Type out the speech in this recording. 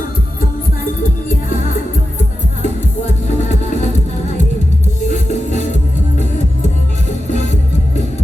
คำสัญญาลูกสาวว่า ลืม